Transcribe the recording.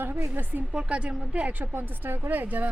হবে। এগুলো সিম্পল কাজের মধ্যে 150 টাকা করে। যারা।